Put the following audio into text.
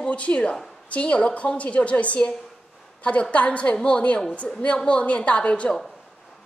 不去了，仅有的空气就这些，他就干脆默念五字，没有默念大悲咒。